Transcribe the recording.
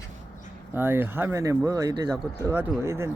아, 이 화면에 뭐가 이래 자꾸 떠가지고 애들.